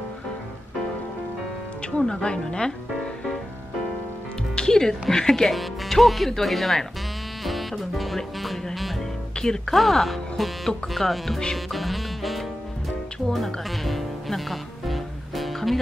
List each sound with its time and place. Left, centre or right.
1.9 s a woman's voice: centre
4.6 s speech: centre
9.4 s speech: centre
9.8 s speech: centre
11.5 s music: centre
13.7 s music: centre